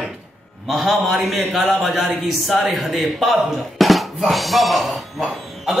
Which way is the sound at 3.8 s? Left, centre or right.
Centre.